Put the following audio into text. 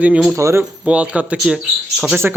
Yumurtaları bu alt kattaki kafese.